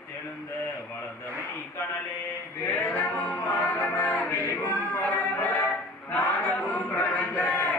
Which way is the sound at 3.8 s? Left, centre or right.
Left.